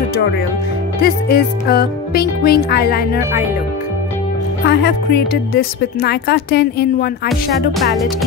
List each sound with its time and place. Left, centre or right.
1.0 s speech: left
4.6 s speech: left